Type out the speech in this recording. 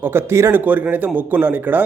ఒక తీరని కోరికనైతే మొక్కున్నాను ఇక్కడ.